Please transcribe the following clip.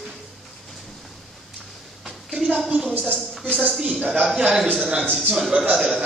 Che mi dà appunto questa spinta ad avviare questa transizione. Guardate la